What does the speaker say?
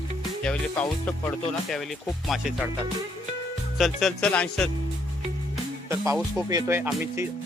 ज्यावेळी पाऊस पडतो ना, त्यावेळी खूप मासे चढतात. चल चल चल अंश, चल. तर पाऊस खूप येतोय. आम्ही.